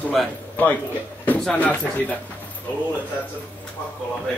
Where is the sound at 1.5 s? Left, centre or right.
Centre.